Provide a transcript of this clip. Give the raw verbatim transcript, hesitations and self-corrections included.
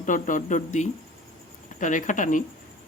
Dot dot dot দিই, একটা রেখা টানি।